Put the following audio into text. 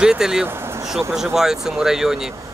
Жителів, що проживають в цьому районі.